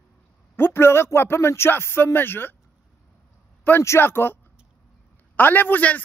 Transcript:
Vous pleurez quoi? Pe me ntshʉa feme je. Pe ntshʉa kɔ. Allez vous inscrire.